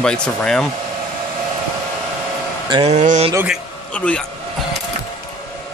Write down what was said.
Bytes of RAM. And okay, what do we got?